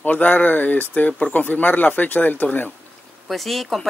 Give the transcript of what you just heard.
O dar por confirmar la fecha del torneo. Pues sí, compañero.